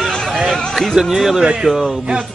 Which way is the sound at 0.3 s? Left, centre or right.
Right.